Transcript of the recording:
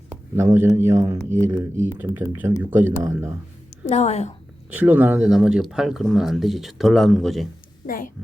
나머지는 0, 1, 2, 점점점 6까지 나와, 안 나와? 나와요. 7로 나누는데 나머지가 8 그러면 안 되지. 덜 나누는 거지. 네.